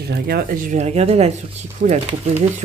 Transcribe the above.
Je vais regarder là sur Kikoo, la proposer sur.